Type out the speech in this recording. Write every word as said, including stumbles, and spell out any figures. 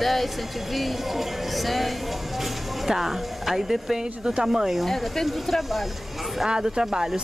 Dez, cento e vinte, cem. Tá, aí depende do tamanho. É, depende do trabalho. Ah, do trabalho.